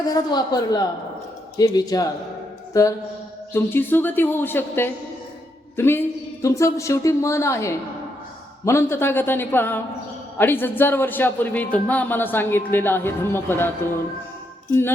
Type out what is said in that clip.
घरात वापरला हे विचार तर तुमची सुगती होऊ शकते. तुम्ही तुमचं शेवटी मन आहे. म्हणून तथागताने पहा 2500 वर्षापूर्वी तुम्हा आम्हाला सांगितलेलं आहे धम्मपदातून.